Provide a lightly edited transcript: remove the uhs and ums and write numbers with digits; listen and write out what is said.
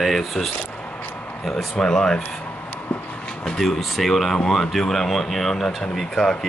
It's just, you know, it's my life. I do say what I want, I do what I want, you know, I'm not trying to be cocky.